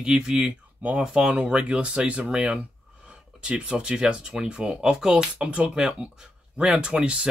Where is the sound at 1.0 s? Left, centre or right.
Centre.